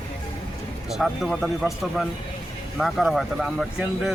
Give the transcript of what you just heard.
7 দফা দাবি বাস্তবায়ন না করা হয়, তাহলে আমরা কেন্দ্রের।